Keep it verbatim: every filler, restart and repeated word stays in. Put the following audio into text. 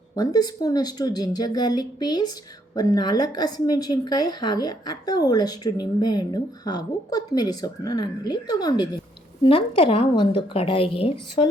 ಒಂದು ಸ್ಪೂನಷ್ಟು ginger garlic paste, ಒಂದು ನಾಲ್ಕು ಹಸಿಮೆಣ್ಸಿನ್ಕಾಯಿ, ಹಾಗೆ ಅರ್ಧ ಹೋಳಷ್ಟು ನಿಂಬೆಹಣ್ಣು ಹಾಗೂ ಕೊತ್ತಂಬರಿ ಸೊಪ್ಪನ್ನ ನಾನಿಲ್ಲಿ ತೊಗೊಂಡಿದ್ದೀನಿ. ನಂತರ ಒಂದು ಕಡಾಯಿಗೆ ಸ್ವಲ್ಪ.